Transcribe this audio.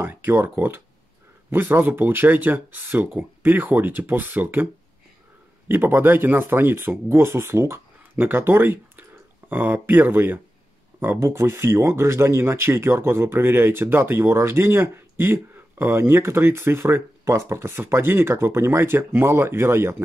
QR-код, вы сразу получаете ссылку. Переходите по ссылке и попадаете на страницу госуслуг, на которой первые буквы ФИО гражданина, чей QR-код вы проверяете, дата его рождения и некоторые цифры паспорта. Совпадение, как вы понимаете, маловероятно.